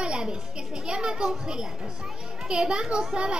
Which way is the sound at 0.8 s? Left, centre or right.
Centre.